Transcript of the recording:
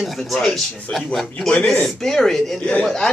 Invitation. Right. So you went in the spirit, and what I